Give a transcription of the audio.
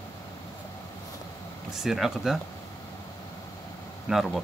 وتصير عقدة نربط.